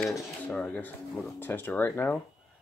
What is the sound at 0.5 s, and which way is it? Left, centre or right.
Speech, left.